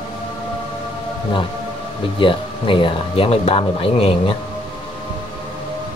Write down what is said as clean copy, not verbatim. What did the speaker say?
Rồi bây giờ này là giá 37.000 nha.